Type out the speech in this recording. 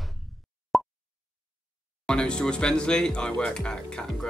My name is George Bensley. I work at Cat and Grow.